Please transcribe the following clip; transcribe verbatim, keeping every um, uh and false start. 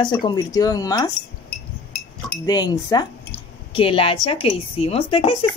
Se convirtió en más densa que el hacha que hicimos. ¿De qué se